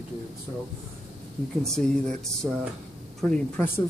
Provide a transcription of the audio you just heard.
Do. So you can see that's pretty impressive.